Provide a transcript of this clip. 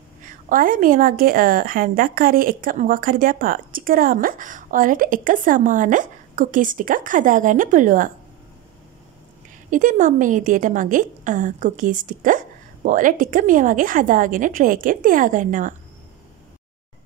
ඔයාලා මේ වගේ හැන්දක් හරි එක මොකක් හරි දෙයක් පාවිච්චි කරාම ඔයාලට එක සමාන කුකීස් ටිකක් හදාගන්න පුළුවන්. ඉතින් මම මේ විදියට මගේ කුකීස් ටික බෝල ටික මේ වගේ හදාගෙන ට්‍රේ එකෙන් තියාගන්නවා.